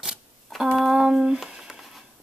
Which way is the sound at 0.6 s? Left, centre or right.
Centre.